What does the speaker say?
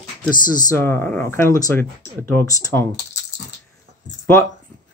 This is, I don't know, kind of looks like a dog's tongue. But